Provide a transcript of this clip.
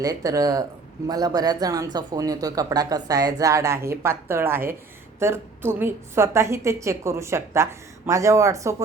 तर मला बऱ्याच जणांचा फोन येतो, कपडा कसा आहे, जाड आहे, पातळ आहे. तर तुम्ही स्वतःही ते चेक करू शकता. माझ्या व्हॉट्सअपवर.